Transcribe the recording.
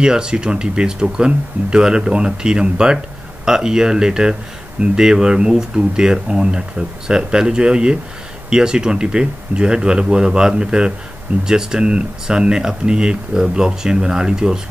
ERC20 based token developed on Ethereum, but a year later they were moved to their own network. पहले जो है ये ERC20 पे जो है डेवलप हुआ था, बाद में फिर जस्टिन सन ने अपनी ही एक ब्लॉकचेन बना ली थी और।